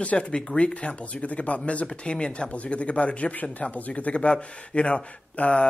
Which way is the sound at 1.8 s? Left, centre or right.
Left.